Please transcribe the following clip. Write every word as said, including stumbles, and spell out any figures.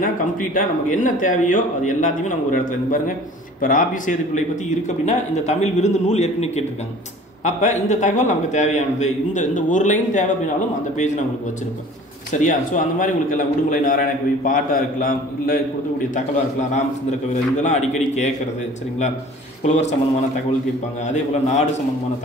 கம்ப்ளீட்டாக நமக்கு என்ன தேவையோ அது எல்லாத்தையுமே நம்ம ஒரு இடத்துல இருந்து பாருங்கள். இப்போ ராபி சேது பிள்ளை பற்றி இருக்குது அப்படின்னா இந்த தமிழ் விருந்து நூல் ஏற்கனவே கேட்டிருக்காங்க. அப்போ இந்த தகவல் நமக்கு தேவையானது. இந்த இந்த ஒரு லைன் தேவை அப்படின்னாலும் அந்த பேஜ் நான் உங்களுக்கு வச்சுருப்பேன். சரியா? ஸோ அந்த மாதிரி உங்களுக்கு எல்லாம் உடுமலை நாராயண கவி பாட்டாக இருக்கலாம், இல்லை கொடுக்கக்கூடிய தகவலாக இருக்கலாம், ராமச்சந்திர கவிராஜ், இதெல்லாம் அடிக்கடி கேட்குறது. சரிங்களா? புலவர் சம்மந்தமான தகவல் கேட்பாங்க. அதே போல் நாடு சம்மந்தமான